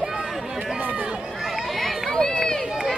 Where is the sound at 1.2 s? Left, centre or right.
Centre.